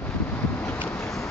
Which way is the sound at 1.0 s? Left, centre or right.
Left.